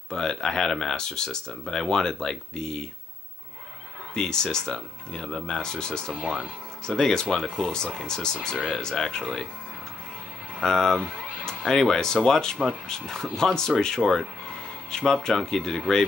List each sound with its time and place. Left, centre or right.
0.1 s speech: centre
4.1 s speech: centre
6.3 s speech: centre
7.0 s speech: centre
10.6 s speech: centre